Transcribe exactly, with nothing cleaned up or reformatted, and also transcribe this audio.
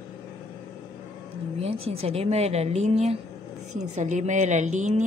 Muy bien, sin salirme de la línea, sin salirme de la línea.